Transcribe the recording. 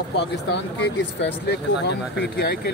पाकिस्तान के इस फैसले को हम PTI के।